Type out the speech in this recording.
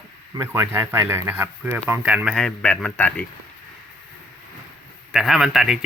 ไม่ควรใช้ไฟเลยนะครับ เพื่อป้องกันไม่ให้แบตมันตัดอีก แต่ถ้ามันตัดจ